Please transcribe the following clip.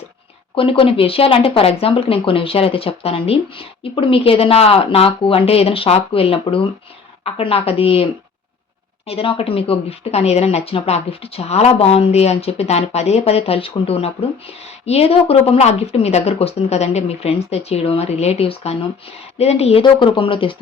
కొన్ని కొన్ని విషయాలు అంటే ఫర్ ఎగ్జాంపుల్కి నేను కొన్ని విషయాలు అయితే చెప్తానండి. ఇప్పుడు మీకు ఏదైనా నాకు అంటే ఏదైనా షాప్కి వెళ్ళినప్పుడు అక్కడ నాకు అది ఏదైనా ఒకటి మీకు గిఫ్ట్ కానీ ఏదైనా నచ్చినప్పుడు ఆ గిఫ్ట్ చాలా బాగుంది అని చెప్పి దాన్ని పదే పదే తలుచుకుంటూ ఉన్నప్పుడు ఏదో ఒక రూపంలో ఆ గిఫ్ట్ మీ దగ్గరకు వస్తుంది కదండి. మీ ఫ్రెండ్స్ తెచ్చియడం, రిలేటివ్స్ కాను, లేదంటే ఏదో ఒక రూపంలో తెస్తూ.